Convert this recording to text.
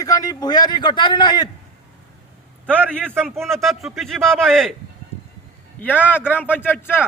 ठिकाणी भुयारी गटारी नाहीत, तर ही संपूर्णतः चुकीची बाब आहे. या ग्रामपंचायतच्या.